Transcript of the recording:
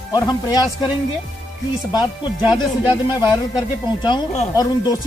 और हम प्रयास करेंगे कि इस बात को ज्यादा से ज्यादा मैं वायरल करके पहुंचाऊं और उन दोषी।